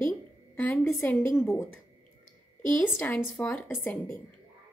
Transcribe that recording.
And descending both. A stands for ascending.